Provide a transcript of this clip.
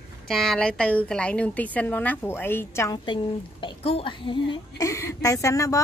ចាឥឡូវទៅកន្លែងនោះបន្តិចសិនបងណាព្រោះអីចង់ទិញបែកគក់ទៅសិនណាបង។